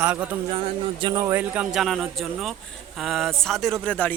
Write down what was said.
স্বাগতম জানানোর জন্য, welcome জানানোর জন্য ছাদের উপরে দাঁড়িয়ে।